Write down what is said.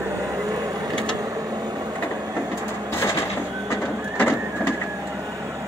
(no speech)